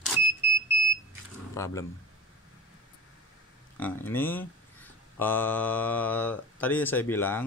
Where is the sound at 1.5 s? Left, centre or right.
Centre.